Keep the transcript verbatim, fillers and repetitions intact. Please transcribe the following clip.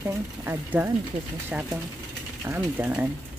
I done Christmas shopping. I'm done.